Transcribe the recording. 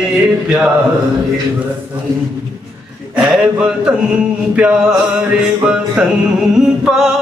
प्यारे वतन, ऐ वतन प्यारे वतन।